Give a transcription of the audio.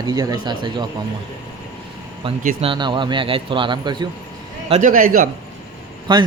લાગી ગયા ગાઈસ. આ જો આપવામાં પંકીશના. ના, હવે અમે ગાઈસ થોડો આરામ કરશું. હજો ગાઈસ, જો.